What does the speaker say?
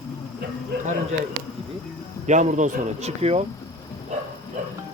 Karınca gibi. Yağmurdan sonra çıkıyor.